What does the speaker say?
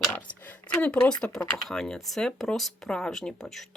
Кварц. Це не просто про кохання, це про справжні почуття.